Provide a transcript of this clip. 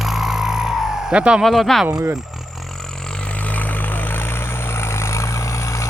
จะต้องมารถมาบ่มื้ออื่น